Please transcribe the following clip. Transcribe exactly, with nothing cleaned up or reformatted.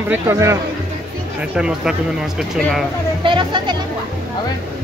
Ricos, mira. Ahí están los tacos, mira nomás que chulada. Pero son de lengua. A ver.